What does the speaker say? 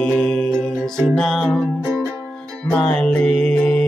Easy now, my lady.